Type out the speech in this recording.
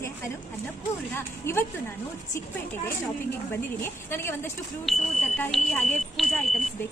ಅನು ಅನ್ನಪೂರ್ಣ. ಇವತ್ತು ನಾನು ಚಿಕ್ಕಪೇಟೆಗೆ ಶಾಪಿಂಗಿಗೆ ಬಂದಿದ್ದೀನಿ. ನನಗೆ ಒಂದಷ್ಟು ಫ್ರೂಟ್ಸು, ತರಕಾರಿ ಹಾಗೆ ಪೂಜಾ ಐಟಮ್ಸ್.